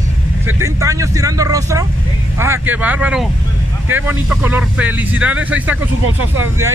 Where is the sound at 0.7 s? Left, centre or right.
Centre.